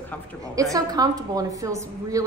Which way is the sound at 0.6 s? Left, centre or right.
Centre.